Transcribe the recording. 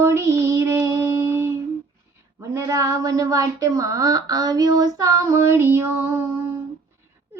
રે. વનરાવન વાટમાં આવ્યો સામળિયો.